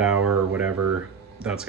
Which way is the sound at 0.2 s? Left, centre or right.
Right.